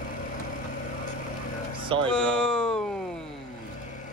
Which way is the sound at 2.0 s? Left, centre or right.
Centre.